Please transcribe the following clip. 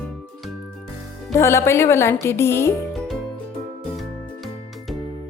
ढला पहिली वेलांटी ढी.